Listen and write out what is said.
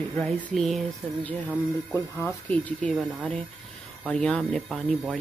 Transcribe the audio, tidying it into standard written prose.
Rice लिए हैं, समझे हम बिल्कुल ½ kg के बना रहे हैं। और यहाँ हमने पानी बॉईल।